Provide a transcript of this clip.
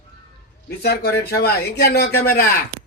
বিচার করেন সবাই। কেন ক্যামেরা?